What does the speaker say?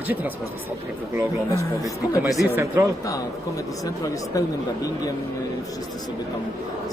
Gdzie teraz można South Park w ogóle oglądać, powiedz mi? Comedy Central? Tak, Comedy Central jest z pełnym dubbingiem, wszyscy sobie tam.